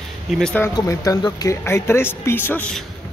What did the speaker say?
Y me estaban comentando que hay tres pisos.